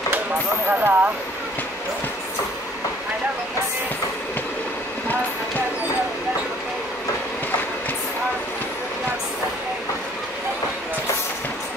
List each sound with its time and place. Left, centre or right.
0.7 s speech: right